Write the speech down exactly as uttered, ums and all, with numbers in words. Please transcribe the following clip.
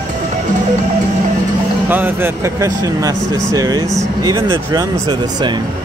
Part of the Percussion Master series. Even the drums are the same.